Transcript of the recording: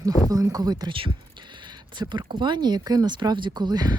Одну хвилинку витрачу. Це паркування, яке насправді, коли